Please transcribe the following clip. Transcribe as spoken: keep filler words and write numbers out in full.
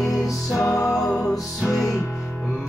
So sweet.